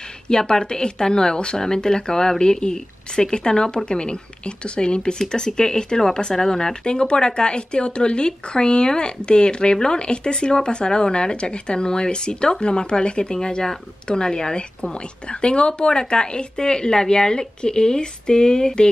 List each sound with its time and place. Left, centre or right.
0.3 s speech: left